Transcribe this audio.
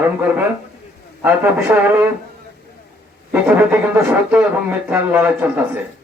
করবেন। আর একটা বিষয় হলো, পৃথিবীতে কিন্তু সত্য এবং মিথ্যার লড়াই চলতেছে।